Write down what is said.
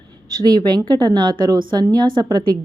ಶ್ರೀ ವೆಂಕಟನಾಥರು ಸನ್ಯಾಸ ಪ್ರತಿಜ್ಞೆ.